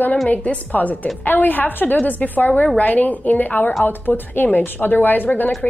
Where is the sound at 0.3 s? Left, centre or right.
Left.